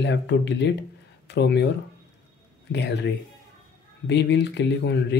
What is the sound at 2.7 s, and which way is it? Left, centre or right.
Speech, left.